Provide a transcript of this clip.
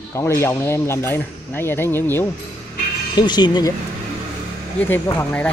Còn ly dầu này em làm lại nè, nãy giờ thấy nhiễu nhiễu thiếu xin như vậy. Với thêm cái phần này đây.